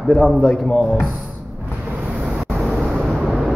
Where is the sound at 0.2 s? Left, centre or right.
Centre.